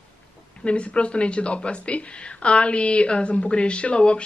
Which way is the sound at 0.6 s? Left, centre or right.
Left.